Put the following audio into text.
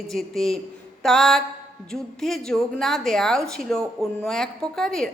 যেতে। তার যুদ্ধে যোগ না দেওয়াও ছিল অন্য এক প্রকারের।